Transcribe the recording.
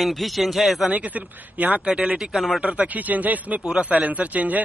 भी चेंज है। ऐसा नहीं कि सिर्फ यहाँ कैटेलिटिक कन्वर्टर तक ही चेंज है, इसमें पूरा साइलेंसर चेंज है।